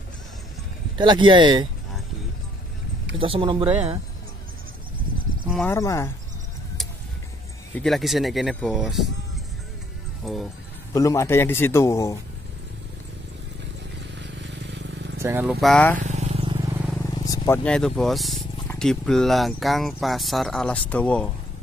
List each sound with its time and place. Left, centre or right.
0.9 s speech: centre
3.2 s speech: centre
5.5 s a man's voice: centre
7.7 s speech: centre
10.2 s speech: centre
10.9 s a man's voice: centre
14.1 s vehicle: right
15.2 s speech: centre
15.6 s speech: centre
16.0 s vehicle: right
17.0 s speech: centre